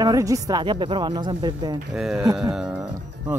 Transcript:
Erano registrati, vabbè, però vanno sempre bene. Non